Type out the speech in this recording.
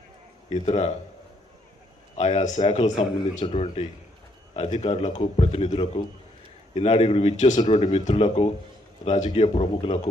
ఇతర ఆయా శాఖలకు సంబంధించినటువంటి అధికారులకు, ప్రతినిధులకు, ఈనాడు ఇక్కడ విచ్చేసినటువంటి మిత్రులకు, రాజకీయ ప్రముఖులకు.